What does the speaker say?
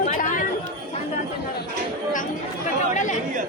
छान. केवढ्याला आहे?